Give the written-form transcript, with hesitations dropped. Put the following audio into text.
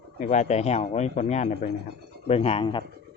นึกว่าแต่แห้วว่ามีผลงานในเบิ่งนะครับ เบิ่งหางครับ